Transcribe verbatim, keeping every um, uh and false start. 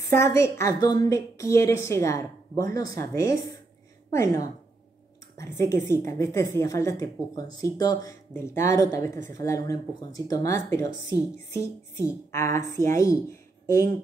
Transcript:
Sabe a dónde quiere llegar. ¿Vos lo sabés? Bueno, parece que sí, tal vez te hacía falta este empujoncito del tarot, tal vez te hace falta algún empujoncito más, pero sí, sí, sí, hacia ahí. En